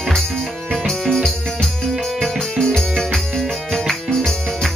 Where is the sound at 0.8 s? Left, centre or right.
Centre.